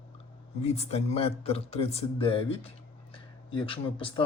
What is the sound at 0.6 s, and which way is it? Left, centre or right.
Speech, centre.